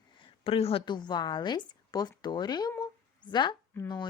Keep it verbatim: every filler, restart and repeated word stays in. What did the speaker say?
Приготувались, повторюємо за мною.